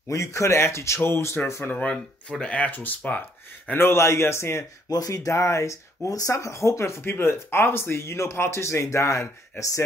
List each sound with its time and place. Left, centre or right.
0.1 s speech: left